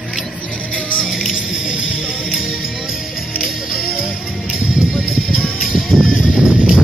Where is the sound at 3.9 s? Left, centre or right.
Right.